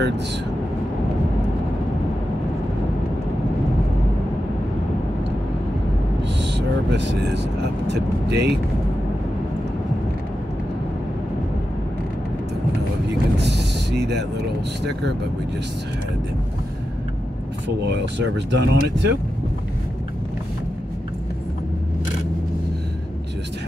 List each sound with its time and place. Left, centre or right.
6.2 s vehicle: right
7.9 s speech: right
13.4 s a sound: right
17.6 s speech: right